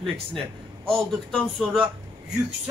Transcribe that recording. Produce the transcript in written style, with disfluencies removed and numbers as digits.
Kompleksini aldıqdan sonra yüksək.